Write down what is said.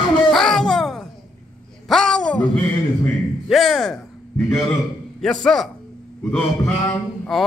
Power. Power. Was in his hands. Yeah. He got up. Yes, sir. With all power.